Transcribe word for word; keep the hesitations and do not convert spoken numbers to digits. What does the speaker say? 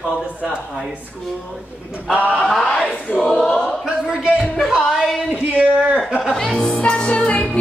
Call this a high school? A high school? Because we're getting high in here. Especially.